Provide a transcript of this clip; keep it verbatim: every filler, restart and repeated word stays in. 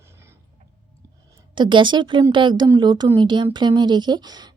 তো গ্যাসের ফ্লেমটা একদম low to medium ফ্লেমে রেখে।